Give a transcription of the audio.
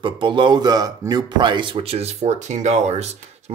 But below the new price, which is $14. So I'm